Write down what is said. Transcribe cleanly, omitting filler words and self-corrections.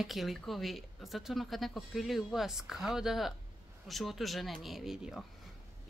Neki likovi, zato ono kad neko pilji u vas kao da u životu žene nije vidio.